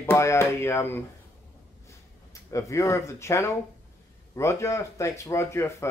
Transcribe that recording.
By a viewer of the channel, Roger. Thanks, Roger, for